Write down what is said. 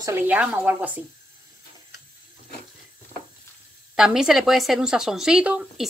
Se le llama o algo así. También se le puede hacer un sazoncito y